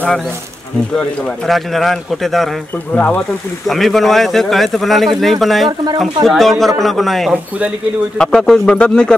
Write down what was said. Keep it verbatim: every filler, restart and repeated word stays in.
राजनारायण कोटेदार हैं, हम ही बनवाए थे, कहे थे बनाने के नहीं बनाए, हम खुद दौड़ कर अपना बनाए हैं। आपका कोई मदद नहीं कर।